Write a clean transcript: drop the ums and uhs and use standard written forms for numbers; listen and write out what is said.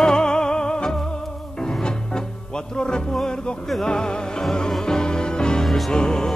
Cuatro recuerdos quedaron que son.